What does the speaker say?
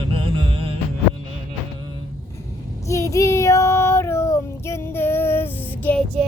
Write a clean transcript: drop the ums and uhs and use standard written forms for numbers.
Gidiyorum gündüz gece.